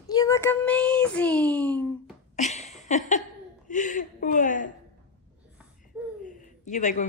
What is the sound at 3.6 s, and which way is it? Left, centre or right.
Speech, centre.